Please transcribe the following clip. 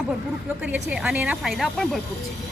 ભરપૂર ઉપયોગ કરીએ છીએ અને એના ફાયદા પણ ભરપૂર છે.